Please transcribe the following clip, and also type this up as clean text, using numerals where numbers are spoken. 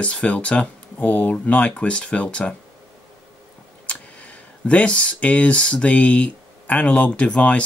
Filter or Nyquist filter. This is the analog device.